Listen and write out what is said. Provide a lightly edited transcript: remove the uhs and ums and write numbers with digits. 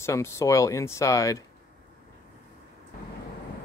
Some soil inside.